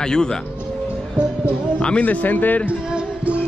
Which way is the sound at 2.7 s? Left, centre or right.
Right.